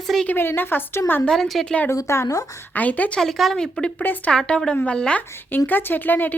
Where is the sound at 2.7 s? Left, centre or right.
Left.